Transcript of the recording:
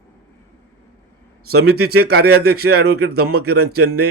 समितीचे कार्याध्यक्ष ॲडव्होकेट धम्मकिरण चन्ने.